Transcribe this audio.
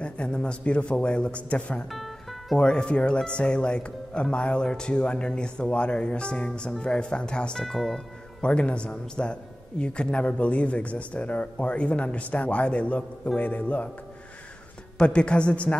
in the most beautiful way looks different. Or if you're, let's say, like a mile or two underneath the water, you're seeing some very fantastical organisms that you could never believe existed or even understand why they look the way they look. But because it's